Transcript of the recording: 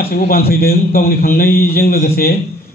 गासैबो बानफैदों गावनि खांनायजों लोगोसे।